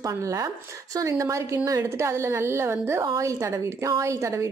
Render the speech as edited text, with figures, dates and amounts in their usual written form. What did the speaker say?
பண்ணல. ஸோ இந்த மாதிரி கிண்ணம் எடுத்துகிட்டு அதில் நல்லா வந்து ஆயில் தடவிருக்கேன். ஆயில் தடவி.